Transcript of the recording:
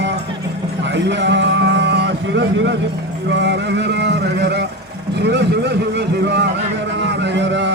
ஐயா சிவ சிவ சிவ அரகரா அரகரா சிவ சிவ சிவ சிவ அரகரா அரகரா.